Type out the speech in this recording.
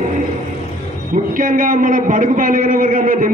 ముఖ్యంగా మన బడుగు బలహీన వర్గాల్లో.